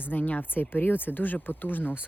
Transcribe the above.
Знання в цей період — це дуже потужно.